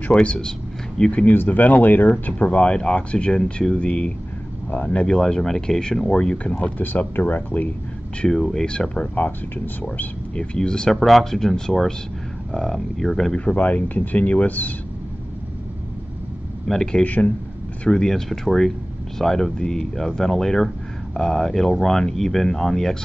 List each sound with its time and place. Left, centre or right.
0.1 s speech: centre
1.2 s speech: left
5.0 s speech: centre
6.8 s speech: left
8.2 s speech: centre
10.3 s speech: centre
11.0 s speech: centre
13.5 s speech: left
16.6 s speech: centre
17.0 s speech: left
17.8 s speech: centre